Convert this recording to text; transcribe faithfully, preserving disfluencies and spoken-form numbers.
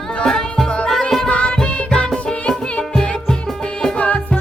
যাই উস্তাদের বাড়ি গান শিখিতে তিনটি বছর।